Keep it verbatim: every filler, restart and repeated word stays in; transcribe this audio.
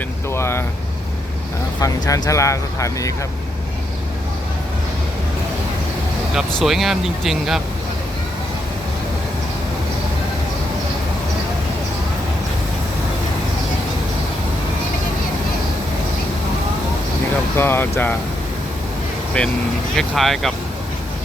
เป็นตัว อ่าฝั่งชานชาลาสถานีครับ ครับสวยงามจริง ๆ ครับ นี่ครับก็จะ เป็นคล้ายๆกับ